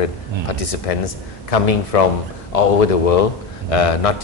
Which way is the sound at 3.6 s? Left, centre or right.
Left.